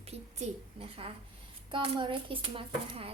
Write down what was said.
พิจิกนะคะ ก็ Merry Christmas นะคะ